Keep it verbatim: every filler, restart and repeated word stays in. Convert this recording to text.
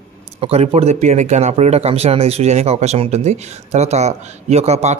ఒక రిపోర్ట్ తెప్పియడానికి కానీ అప్పుడు కూడా కమిషన్ అనేది ఇష్యూ చేయడానికి అవకాశం ఉంటుంది. తర్వాత ఈ యొక్క పార్ట్.